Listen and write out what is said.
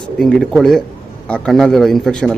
ಹಿಂಗೆ ಇಟ್ಕೊಳ್ಳಿ, ಆ ಕಣ್ಣಲ್ಲಿರೋ ಇನ್ಫೆಕ್ಷನ್.